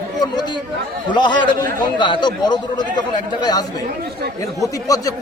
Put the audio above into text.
দুটো নদী ফুলাহার এবং গঙ্গা, এত বড় দুটো নদী যখন এক জায়গায় আসবে, এর গতিপথ যে